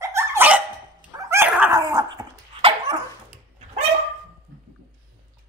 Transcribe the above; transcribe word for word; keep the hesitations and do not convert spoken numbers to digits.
(no speech)